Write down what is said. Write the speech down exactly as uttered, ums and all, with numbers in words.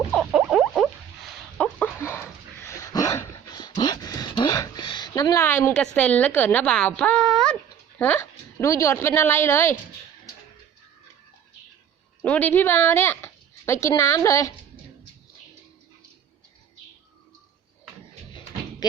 น้ำลายมึงกระเซ็นแล้วเกิดนะบ่าวป้าดฮะดูหยดเป็นอะไรเลย ดูดิพี่บ่าวเนี่ย ไปกินน้ำเลย